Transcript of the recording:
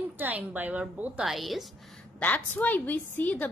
Time by our both eyes. That's why we see the